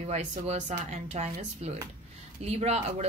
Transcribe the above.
Vice versa, and time is fluid. Libra, I would